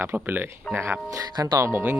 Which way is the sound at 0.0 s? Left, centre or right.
Right.